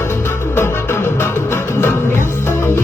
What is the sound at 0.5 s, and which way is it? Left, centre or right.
Music, left.